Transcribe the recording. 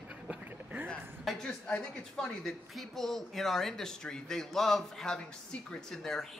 Okay. I think it's funny that people in our industry, they love having secrets in their